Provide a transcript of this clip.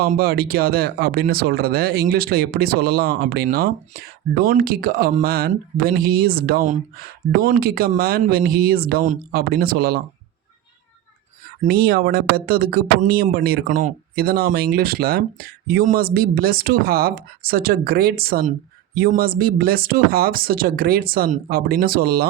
பாம்பை அடிக்காத அப்படின்னு சொல்கிறத இங்கிலீஷில் எப்படி சொல்லலாம் அப்படின்னா, "Don't kick a man when he is down. Don't kick a man when he is down" அப்படின்னு சொல்லலாம். நீ அவனை பெத்ததுக்கு புண்ணியம் பண்ணியிருக்கணும். இதை நாம் இங்கிலீஷில் "You must be blessed to have such a great son. You must be blessed to have such a great son" அப்படின்னு சொல்லலாம்.